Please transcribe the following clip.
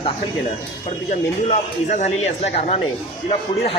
दाखल केलं, पण तिच्या मेंदूला इजा झालेली असल्या कारणाने तिला पुढील.